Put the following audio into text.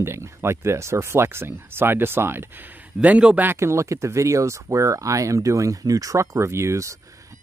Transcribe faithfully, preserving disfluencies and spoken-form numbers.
Like this, or flexing side to side. Then go back and look at the videos where I am doing new truck reviews.